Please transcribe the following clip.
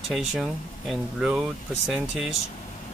And load percentage.